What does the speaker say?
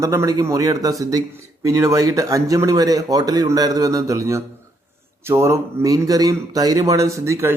12 മണിക്ക് മുറിയെടുത്ത സിദ്ദിഖ് പിന്നീട് വൈകിട്ട് 5 മണി വരെ ഹോട്ടലിൽ ഉണ്ടായിരുന്നുവെന്ന് തെളിഞ്ഞു. ചോറും മീൻകറിയും തൈരുമാണ് സിദ്ദിഖ്.